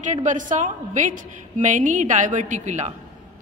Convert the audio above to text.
Bursa with many diverticula.